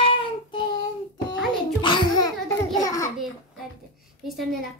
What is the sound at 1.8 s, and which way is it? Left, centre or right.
A child's voice, centre.